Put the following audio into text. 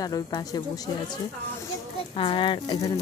আর ওই পাশে বসে আছে। আর এখানে।